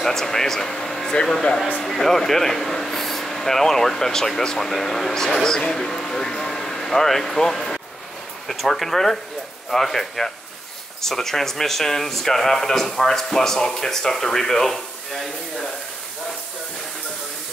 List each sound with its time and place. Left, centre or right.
0.0 s speech: centre